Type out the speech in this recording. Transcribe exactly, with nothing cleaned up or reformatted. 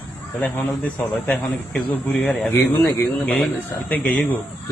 তাহলে এখন অব্দি চলো, এখন কিছু ঘুরি গাড়ি। গেগুনে গেগুনে। ইতে গেয়ে গো।